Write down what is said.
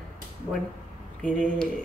Bueno, quiere.